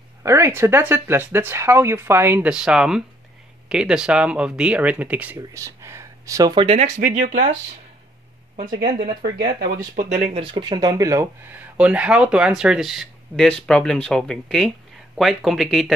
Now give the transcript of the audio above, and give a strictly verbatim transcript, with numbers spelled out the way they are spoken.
Alright, so that's it, class. That's how you find the sum, okay, the sum of the arithmetic series. So for the next video, class, once again, do not forget, I will just put the link in the description down below on how to answer this, this problem solving, okay? Quite complicated.